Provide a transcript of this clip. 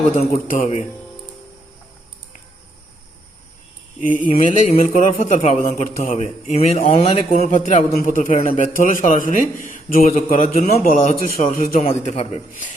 আবেদন করতে হবে। ইমেলে ইমেল করার পর তারপর আবেদন করতে হবে। ইমেল অনলাইনে কোনো প্রার্থীর আবেদনপত্র ফেরানো ব্যর্থ হলে সরাসরি যোগাযোগ করার জন্য বলা হচ্ছে, সরাসরি জমা দিতে পারবে।